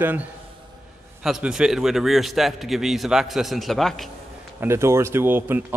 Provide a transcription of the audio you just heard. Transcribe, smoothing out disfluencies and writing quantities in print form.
Then has been fitted with a rear step to give ease of access into the back, and the doors do open.